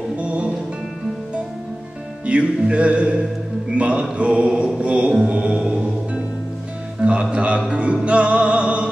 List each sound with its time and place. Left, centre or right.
0.2 s music: right
2.2 s mantra: right
5.1 s music: centre
7.0 s speech: centre
7.6 s mantra: right